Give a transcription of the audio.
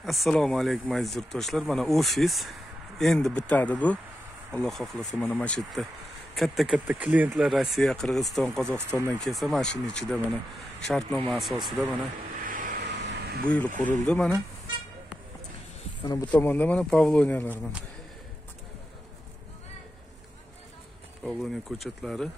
Assalomu alaykum, aziz yurtdoshlar. Mana ofis endi bitadi bu. Alloh xohlasa, mana shu yerda katta-katta klientlar Rossiya, Qirg'iziston, Qozog'istondan kelsa, mana shuning ichida mana shartnoma asosida mana bu yil qurildi mana. Mana bu tomonda mana pavloniyalar mana. Pavloniya ko'chatlari.